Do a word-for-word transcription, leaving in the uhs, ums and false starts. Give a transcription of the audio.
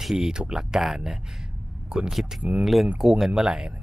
ธีถูกหลักการนะ คุณคิดถึงเรื่องกู้เงินเมื่อไหร่